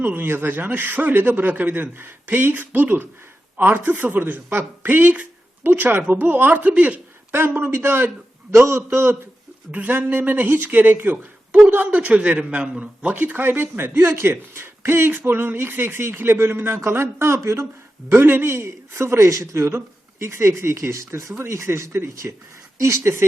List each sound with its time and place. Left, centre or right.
0.0 s speech: right
7.3 s speech: right
9.7 s speech: right